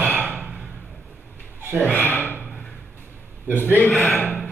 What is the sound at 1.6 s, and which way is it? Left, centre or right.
Speech, right.